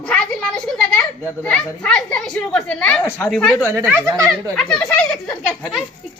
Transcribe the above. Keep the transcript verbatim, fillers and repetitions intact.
ফাজিল মানুষ কোন জায়গার? হ্যাঁ? বেয়াদবের আসারি। ফাজলামি শুরু করছেন না? হ্যাঁ, শাড়ি পরে টয়লেট আছে, শাড়ি পরে টয়লেট। আপনি আমার শাড়ি দেখতেছেন কেন? হ্যাঁ?